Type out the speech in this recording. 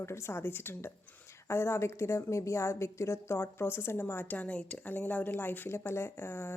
സാധിച്ചിട്ടുണ്ട്. അതായത് ആ വ്യക്തിയുടെ മേ ബി ആ വ്യക്തിയുടെ തോട്ട് പ്രോസസ്സ് തന്നെ മാറ്റാനായിട്ട്, അല്ലെങ്കിൽ അവരുടെ ലൈഫിലെ പല